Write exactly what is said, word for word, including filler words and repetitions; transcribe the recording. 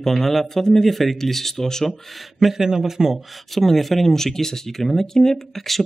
Λοιπόν, αλλά αυτό δεν με ενδιαφέρει οι κλήσεις τόσο, μέχρι έναν βαθμό. Αυτό που με ενδιαφέρει είναι η μουσική στα συγκεκριμένα και είναι.